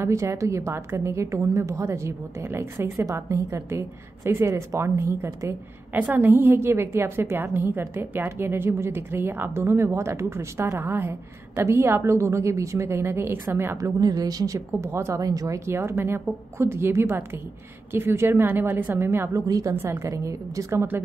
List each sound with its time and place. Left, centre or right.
0.0 s a woman's voice: right
5.9 s a woman's voice: right
13.9 s a woman's voice: right
14.8 s a woman's voice: right
15.2 s a woman's voice: right
15.7 s a woman's voice: right
18.5 s a woman's voice: right
19.3 s a woman's voice: right
19.7 s a woman's voice: right